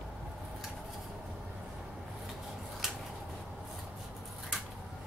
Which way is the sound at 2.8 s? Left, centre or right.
Centre.